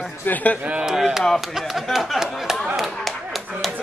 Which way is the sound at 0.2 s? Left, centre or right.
Left.